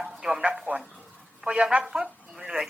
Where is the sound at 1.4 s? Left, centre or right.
Centre.